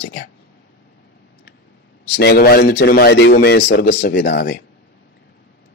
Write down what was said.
പ്രാർത്ഥിക്കാം. സ്നേഹവാനും നിത്യനുമായ ദൈവമേ, സ്വർഗസ്ഥ പിതാവേ,